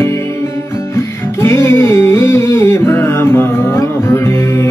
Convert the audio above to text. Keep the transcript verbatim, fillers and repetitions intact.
केमा म भुले।